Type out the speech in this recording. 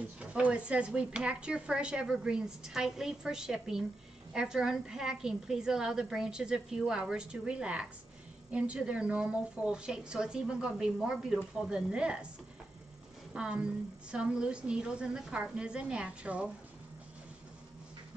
Oh, it says, we packed your fresh evergreens tightly for shipping. After unpacking, please allow the branches a few hours to relax into their normal full shape. So it's even going to be more beautiful than this. Some loose needles in the carton is a natural.